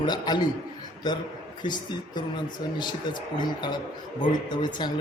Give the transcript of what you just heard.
आली तर ख्रिस्ती तरुणांचं निश्चितच पुढील काळात भवितव्य चांगलं.